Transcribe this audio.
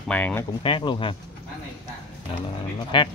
Màng nó cũng khác luôn ha. Nó khác.